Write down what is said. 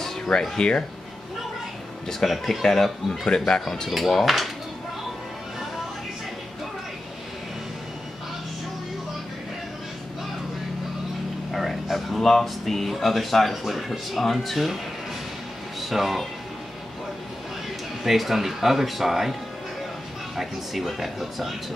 Right here. I'm just going to pick that up and put it back onto the wall. All right, I've lost the other side of what it hooks onto. So based on the other side, I can see what that hooks onto.